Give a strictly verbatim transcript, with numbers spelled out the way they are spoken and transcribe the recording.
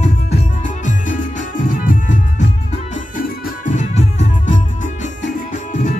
(no speech)